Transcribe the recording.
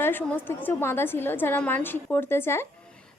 সমস্ত কিছু বাঁধা ছিল, যারা মানসিক করতে চায়।